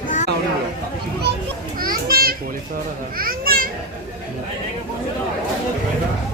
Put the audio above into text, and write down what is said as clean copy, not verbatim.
Cauliflower അതാ.